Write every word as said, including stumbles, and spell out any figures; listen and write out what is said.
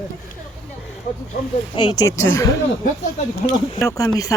eighty-two. 백 살까지 가려면 Ito kami sa